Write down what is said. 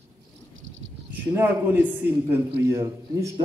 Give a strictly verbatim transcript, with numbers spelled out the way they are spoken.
Și neagonisind pentru el, nici